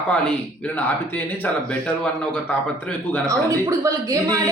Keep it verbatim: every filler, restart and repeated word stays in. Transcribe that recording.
ఆపాలి, వీళ్ళని ఆపితేనే చాలా బెటర్ అన్న ఒక తాపత్రయం ఎక్కువ కనపడింది. అవును, ఇప్పుడు వాళ్ళు గేమ్. ఇది.